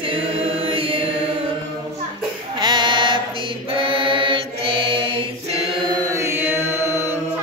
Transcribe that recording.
To you. Happy birthday to you.